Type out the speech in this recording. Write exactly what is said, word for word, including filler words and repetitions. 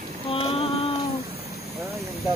Wow. Ah, yung.